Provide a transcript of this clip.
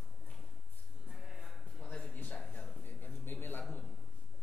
刚才就你闪一下子，没拦住你。